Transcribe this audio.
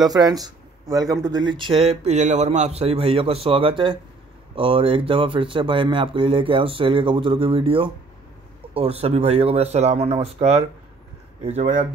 Hello friends, welcome to Delhi 6 pigeon lover में आप सभी भाइयों का स्वागत है। और एक दफ़ा फिर से भाई मैं आपके लिए लेके आया हूँ सेल के कबूतरों की वीडियो। और सभी भाइयों को मेरा सलाम और नमस्कार। ये जो भाई आप।